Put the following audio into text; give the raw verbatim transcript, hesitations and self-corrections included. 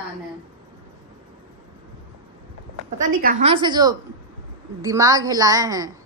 है। पता नहीं कहाँ से जो दिमाग हिलाए हैं।